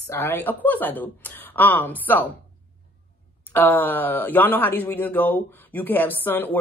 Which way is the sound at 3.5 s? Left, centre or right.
Centre.